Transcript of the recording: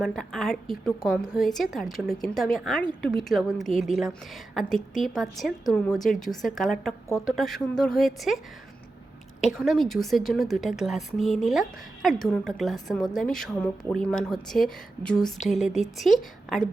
আর একটু কম হয়েছে, তার জন্য কিন্তু আমি আর একটু বিট লবণ দিয়ে দিলাম। আর দেখতেই পাচ্ছেন তরমুজের জুসের কালারটা কতটা সুন্দর হয়েছে। এখন আমি জুসের জন্য দুইটা গ্লাস নিয়ে নিলাম, আর দুটোটা গ্লাসের মধ্যে আমি সম পরিমাণ হচ্ছে জুস ঢেলে দিচ্ছি। আর